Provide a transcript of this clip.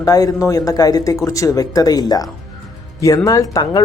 ഉണ്ടായിരുന്നോ എന്ന കാര്യത്തെക്കുറിച്ച് വ്യക്തതയില്ല. എന്നാൽ തങ്ങളുടെ